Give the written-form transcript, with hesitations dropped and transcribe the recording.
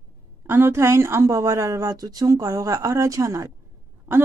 Անոթային անբավարարվածություն կարող է առաջանալ։